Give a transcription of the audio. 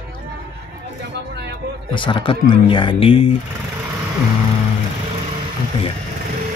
Masyarakat menjadi apa ya?